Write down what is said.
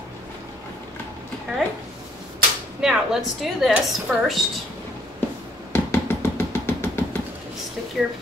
Okay. Now let's do this first. Stick your